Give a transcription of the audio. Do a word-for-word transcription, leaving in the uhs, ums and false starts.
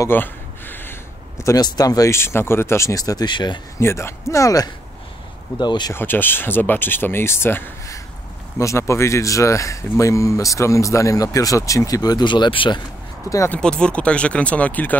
Natomiast tam wejść na korytarz niestety się nie da. No ale udało się chociaż zobaczyć to miejsce. Można powiedzieć, że moim skromnym zdaniem no, pierwsze odcinki były dużo lepsze. Tutaj na tym podwórku także kręcono kilka